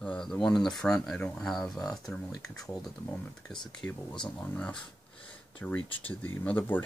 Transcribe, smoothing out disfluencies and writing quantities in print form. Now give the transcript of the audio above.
The one in the front I don't have thermally controlled at the moment because the cable wasn't long enough to reach to the motherboard.